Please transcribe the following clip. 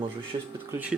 Можу щось підключити.